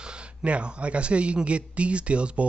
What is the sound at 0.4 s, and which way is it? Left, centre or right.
A man's voice, right.